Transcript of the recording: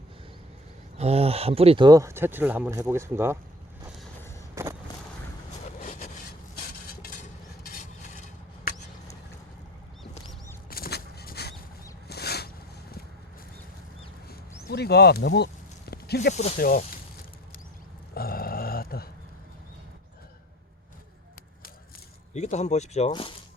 한 뿌리 더 채취를 한번 해보겠습니다. 뿌리가 너무 길게 뻗었어요. 아따. 이것도 한번 보십시오.